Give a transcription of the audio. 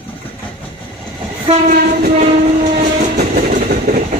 (no speech)